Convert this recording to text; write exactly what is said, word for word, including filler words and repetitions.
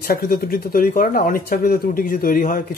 ইচ্ছাকৃত ত্রুটি তো তৈরি করে না, অনিচ্ছাকৃত ত্রুটি কিছু তৈরি হয়। কিছু।